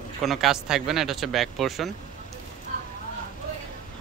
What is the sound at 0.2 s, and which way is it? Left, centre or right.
Speech, centre.